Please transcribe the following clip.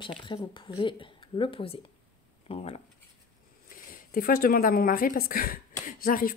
Puis après, vous pouvez le poser. Voilà. Des fois, je demande à mon mari parce que j'arrive